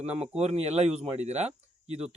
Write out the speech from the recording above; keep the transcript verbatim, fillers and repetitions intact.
ನಮ್ಮ ಕೋರ್ನಿ ಎಲ್ಲ ಯೂಸ್ ಮಾಡಿದ್ದೀರಾ. ಇದು.